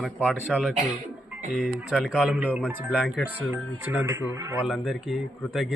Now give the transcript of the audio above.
మన పాఠశాలకు ఈ చలికాలంలో మంచి బ్లాంకెట్స్ ఇచ్చినందుకు వాళ్ళందరికీ కృతజ్ఞ.